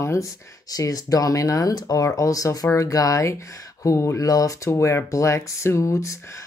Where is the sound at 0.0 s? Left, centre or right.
Left.